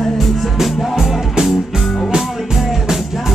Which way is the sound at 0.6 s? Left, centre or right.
Centre.